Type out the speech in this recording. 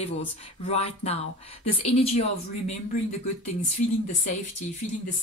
Levels right now. This energy of remembering the good things, feeling the safety, feeling the